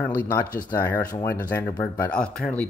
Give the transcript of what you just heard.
Apparently not just Harrison White and Xander Bird, but apparently